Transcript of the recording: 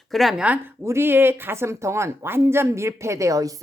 그러면 우리의 가슴통은 완전 밀폐되어 있어.